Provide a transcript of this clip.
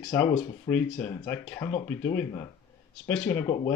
hours for 3 turns. I cannot be doing that. Especially when I've got